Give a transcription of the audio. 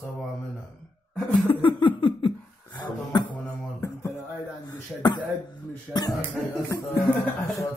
طبعا منها. حاطط أمك وأنا مرة. انت لو قاعد عند شداد مش يا اسطى. شوية.